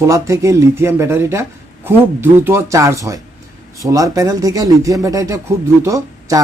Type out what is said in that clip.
Solar থেকে lithium ব্যাটারিটা খুব দ্রুত চার্জ হয়। সোলার প্যানেল থেকে লিথিয়াম ব্যাটারিটা খুব দ্রুত চার্জ।